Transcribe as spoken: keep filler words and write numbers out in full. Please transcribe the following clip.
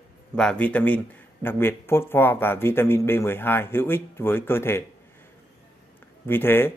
Và vitamin, đặc biệt phốt pho và vitamin B mười hai hữu ích với cơ thể. Vì thế,